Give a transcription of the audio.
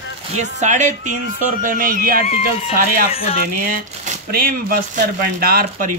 ये 350 रुपए में ये आर्टिकल सारे आपको देने हैं। प्रेम वस्त्र भंडार।